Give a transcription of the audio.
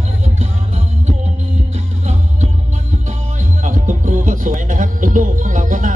เอาคุณครูก็สวยนะครับลูกๆของเราก็น่า